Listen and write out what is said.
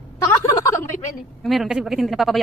Tama ang boyfriend eh. Meron kasi bakit hindi napapabaya?